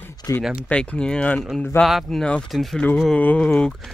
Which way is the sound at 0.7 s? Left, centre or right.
Centre.